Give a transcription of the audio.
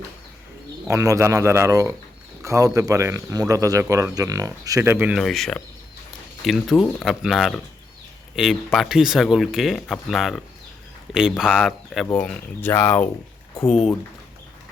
অন্য দানাদার আরও খাওয়াতে পারেন মোটা তাজা করার জন্য, সেটা ভিন্ন হিসাব। কিন্তু আপনার এই পাঠি ছাগলকে আপনার এই ভাত এবং জাউ, খুদ।